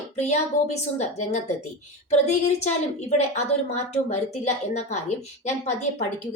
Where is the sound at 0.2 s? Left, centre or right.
Left.